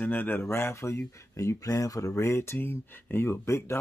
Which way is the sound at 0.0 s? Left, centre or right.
Left.